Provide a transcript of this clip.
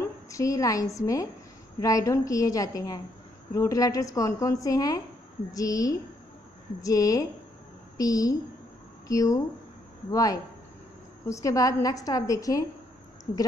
3 lines में write down किए जाते हैं। रूट लेटर्स कौन कौन से हैं? G, J, P, Q, Y। उसके बाद नेक्स्ट आप देखें।